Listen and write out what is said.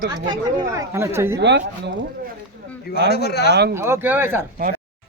ఇగో నువ్వు ఆగు, ఆగు. Okay sir.